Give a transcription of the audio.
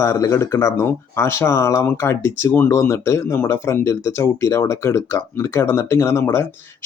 കെടുക്കണ്ടായിരുന്നു. ആ ഷാൾ അവൻ കടിച്ച് കൊണ്ടുവന്നിട്ട് നമ്മുടെ ഫ്രണ്ടിലത്തെ ചവിട്ടിയിൽ അവിടെ കെടുക്കാം. എന്നിട്ട് കിടന്നിട്ട് ഇങ്ങനെ നമ്മുടെ